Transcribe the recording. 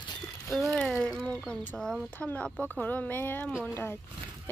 Ừ, mua còn cho một thăm nó bao khổng lồ mẹ muốn đại.